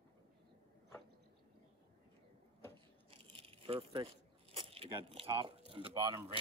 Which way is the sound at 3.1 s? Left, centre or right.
Centre.